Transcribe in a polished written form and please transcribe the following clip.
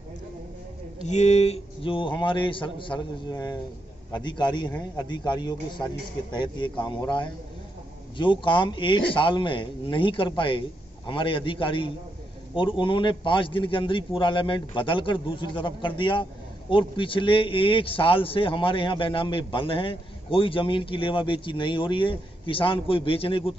ये जो हमारे अधिकारी हैं, अधिकारियों की साजिश के तहत ये काम हो रहा है। जो काम एक साल में नहीं कर पाए हमारे अधिकारी, और उन्होंने 5 दिन के अंदर ही पूरा अलाइनमेंट बदल कर दूसरी तरफ कर दिया। और पिछले एक साल से हमारे यहाँ बैनामे बंद हैं, कोई ज़मीन की लेवा बेची नहीं हो रही है, किसान कोई बेचने को।